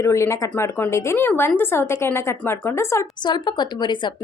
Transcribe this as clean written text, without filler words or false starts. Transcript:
ಈರುಳ್ಳಿನ ಕಟ್ ಮಾಡ್ಕೊಂಡಿದ್ದೀನಿ. ಒಂದು ಸೌತೆಕಾಯಿನ ಕಟ್ ಮಾಡಿಕೊಂಡು ಸ್ವಲ್ಪ ಸ್ವಲ್ಪ ಕೊತ್ತಂಬರಿ ಸೊಪ್ಪು.